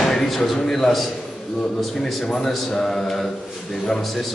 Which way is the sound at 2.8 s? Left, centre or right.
Centre.